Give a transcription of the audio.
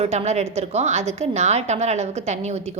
ஒரு டம்ளர் எடுத்திருக்கோம். அதுக்கு 4 டம்ளர் அளவுக்கு தண்ணி ஊற்றிக்கோங்க.